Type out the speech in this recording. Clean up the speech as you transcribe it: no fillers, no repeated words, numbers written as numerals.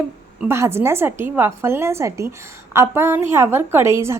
भाजण्यासाठी, वाफलण्यासाठी आपण ह्यावर कढई.